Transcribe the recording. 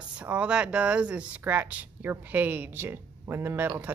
All that does is scratch your page when the metal touches.